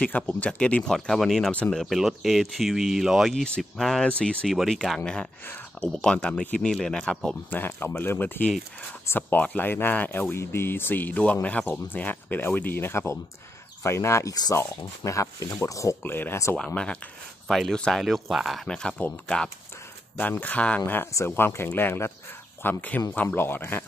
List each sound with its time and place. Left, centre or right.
0.0 s speech: centre
0.8 s speech: centre
1.5 s speech: centre
1.8 s speech: centre
3.4 s speech: centre
7.5 s speech: left
9.4 s speech: left
10.3 s speech: left
16.0 s speech: left
16.5 s speech: centre
18.0 s speech: centre
18.7 s speech: centre
20.8 s speech: left